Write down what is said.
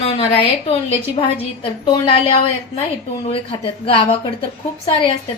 बनवणार आहे तोंडल्याची भाजी. तर तोंड आल्यावर ना ही तोंडोळी खात्यात, गावाकडे तर खूप सारे असतात.